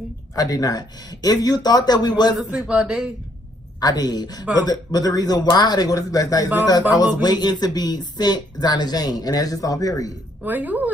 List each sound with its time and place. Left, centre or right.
0.4 s a woman's voice: left
2.3 s a man's voice: centre
3.8 s a woman's voice: left
10.4 s a woman's voice: right